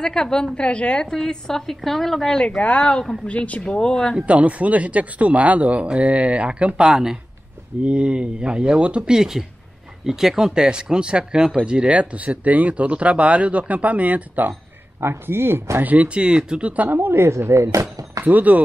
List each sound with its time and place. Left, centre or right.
0.0 s a woman's voice: centre
2.4 s a woman's voice: centre
3.6 s a woman's voice: centre
4.3 s speech: right
15.0 s speech: right
15.8 s speech: right
17.6 s a sound: right
18.2 s speech: right